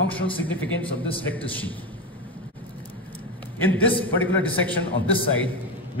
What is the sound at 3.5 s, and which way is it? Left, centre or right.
A man's voice, centre.